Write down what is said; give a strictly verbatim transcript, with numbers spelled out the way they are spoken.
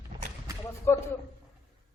아마 스쿼트.